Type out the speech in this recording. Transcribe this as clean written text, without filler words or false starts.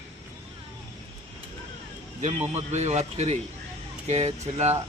જેમ મોહમ્મદભાઈએ વાત કરી કે છેલ્લા